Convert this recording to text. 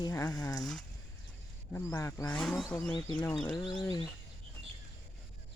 อาหาร ลำบากหลายเนาะพ่อแม่พี่น้องเอ้ย